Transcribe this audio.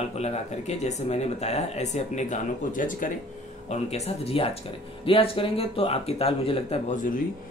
को लगा करके जैसे मैंने बताया ऐसे अपने गानों को जज करें और उनके साथ रियाज करें। रियाज करेंगे तो आपकी ताल मुझे लगता है बहुत ज़रूरी।